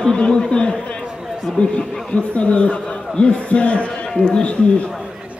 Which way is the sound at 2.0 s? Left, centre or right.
Left.